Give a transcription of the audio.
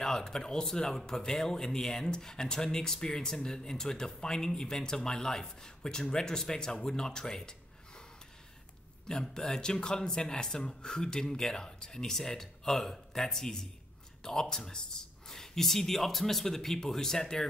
Out, but also that I would prevail in the end and turn the experience into a defining event of my life, which in retrospect I would not trade. Jim Collins then asked him who didn't get out, and he said, oh, that's easy. The optimists. You see, the optimists were the people who sat there.